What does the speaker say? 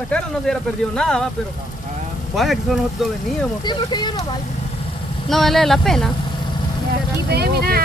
Cara no se hubiera perdido nada, va, pero vaya que solo nosotros veníamos. Sí, porque yo no valgo. No vale la pena. Aquí ve, mira.